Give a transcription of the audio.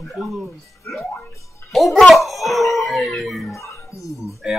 Oh, bro! Hey. Hey,